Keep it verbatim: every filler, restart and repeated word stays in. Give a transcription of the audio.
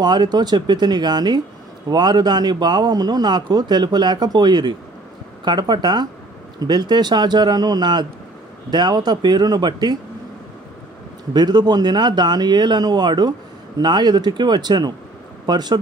వారితో చెప్పితిని గాని వారు దాని భావమును నాకు తెలుపలేకపోయిరి. కడపట బెల్తెషాజరను నా దేవత పేరును బట్టి బిరుదు పొందిన దానియేలనువాడు నా ఎదుటికి వచ్చెను. పరిశుద్ధ.